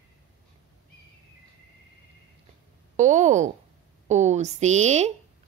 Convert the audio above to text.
ओ, ओ से।